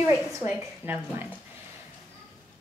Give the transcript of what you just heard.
You rate this wig? Never mind.